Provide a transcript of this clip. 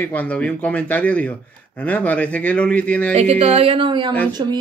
Y cuando vi un comentario digo, Ana, parece que Loli tiene ahí. Es que todavía no habíamos hecho.